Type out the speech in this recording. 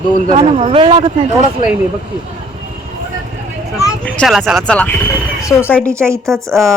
दोन हा ना, मग वेळ लागत नाही. तेवढाच लाईन आहे बघ की. चला चला चला. सोसायटीच्या इथंच.